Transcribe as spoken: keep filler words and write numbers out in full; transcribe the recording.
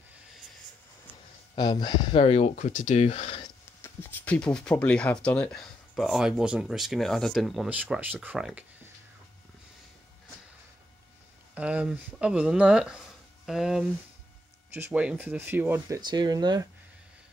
Um, very awkward to do. People probably have done it, but I wasn't risking it and I didn't want to scratch the crank. Um, other than that, um, just waiting for the few odd bits here and there.